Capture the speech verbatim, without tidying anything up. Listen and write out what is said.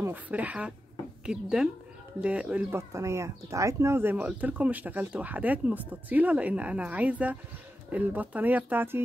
مفرحة جدا للبطانية بتاعتنا. وزي ما قلت لكم اشتغلت وحدات مستطيلة لأن أنا عايزة البطانية بتاعتي.